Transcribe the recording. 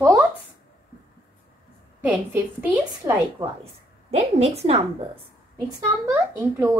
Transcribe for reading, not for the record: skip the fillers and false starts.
Fourths, 10 fifteenths, likewise. Then mixed numbers. Mixed number include